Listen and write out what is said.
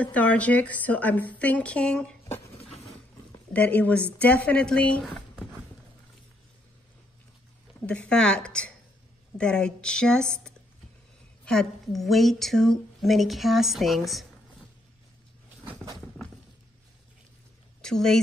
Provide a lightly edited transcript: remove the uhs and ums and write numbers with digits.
Lethargic, so I'm thinking that it was definitely the fact that I just had way too many castings. Too lazy.